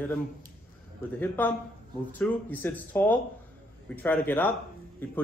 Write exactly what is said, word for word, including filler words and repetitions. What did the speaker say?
Hit him with the hip bump. Move two. He sits tall. We try to get up. He pushes.